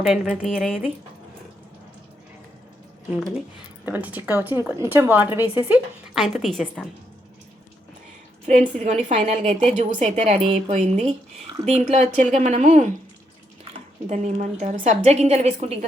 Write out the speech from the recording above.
Clear అయ్యేది అనుకోండి. మంచి చిక్కగా వచ్చి కొంచెం వాటర్ వేసేసి ఆయనతో తీసేస్తాను. ఫ్రెండ్స్ ఇదిగోండి ఫైనల్గా అయితే జ్యూస్ అయితే రెడీ అయిపోయింది. దీంట్లో వచ్చేలుగా మనము దాన్ని ఏమంటారు, సబ్జా గింజలు వేసుకుంటే ఇంకా.